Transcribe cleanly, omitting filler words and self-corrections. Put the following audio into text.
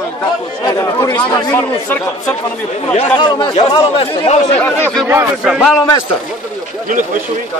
Crkva nam je puna. Malo mesta, malo mesta, malo mesta. Malo mesta.